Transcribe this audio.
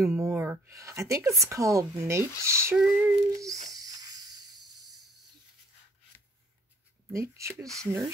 More. I think it's called Nature's